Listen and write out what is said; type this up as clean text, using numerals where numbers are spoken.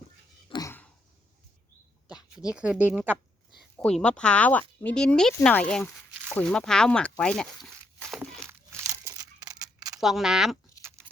จ้ะทีนี้คือดินกับ ขุยมะพร้าวอ่ะ มีดินนิดหน่อยเอง ขุยมะพร้าวหมักไว้เนี่ย ฟองน้ำ